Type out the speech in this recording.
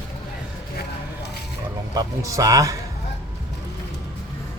ก็ลองปรับองศา